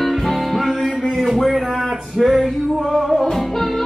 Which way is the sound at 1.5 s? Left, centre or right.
Centre.